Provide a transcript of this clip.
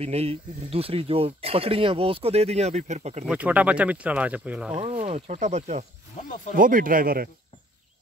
नहीं, दूसरी जो पकड़ी है वो उसको दे दी है, अभी फिर पकड़ने। वो छोटा बच्चा भी चला। हाँ, छोटा बच्चा, वो भी ड्राइवर है।